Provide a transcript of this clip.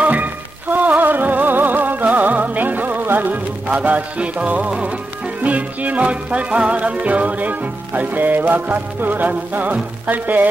서로가 맹고한 아가씨도 믿지 못할 바람결에 갈대와 같더란다. 갈대.